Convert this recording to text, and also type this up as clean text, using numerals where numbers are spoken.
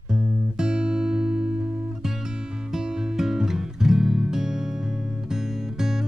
(no speech)